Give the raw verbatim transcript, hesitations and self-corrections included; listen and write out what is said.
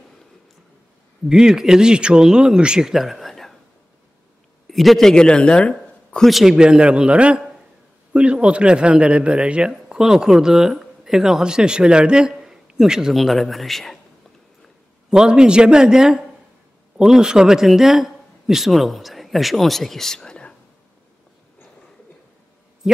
Büyük ezici çoğunluğu müşrikler böyle. Hiddete gelenler, kılıç çekip gelenler bunlara. Böyle oturuyor efendiler böylece. Konu okurdu, Peygamber hadisini söylerdi, yumuşadı bunlara böylece. Muaz bin Cebel de onun sohbetinde Müslüman oldu. Yaşı on sekiz böyle.